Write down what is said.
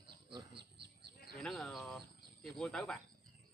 នេះហ្នឹងគេវល់ទៅបាទ។